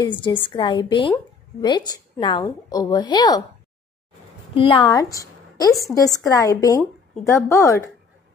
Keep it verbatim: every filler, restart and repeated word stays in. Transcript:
Is describing which noun over here? Large is describing the bird.